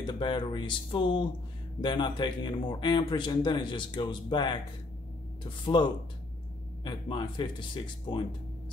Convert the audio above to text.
The battery is full, they're not taking any more amperage, and then it just goes back to float at my 56.6.